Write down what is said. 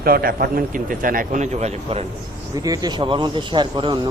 Plot apartment কিনতে চান, এখনই যোগাযোগ করেন। ভিডিওটি সবার মধ্যে শেয়ার করে অন্য।